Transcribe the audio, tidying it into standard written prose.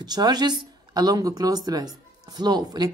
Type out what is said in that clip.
Charges along closed path. Flow of.